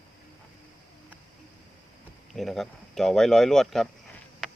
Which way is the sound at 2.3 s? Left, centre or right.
Centre.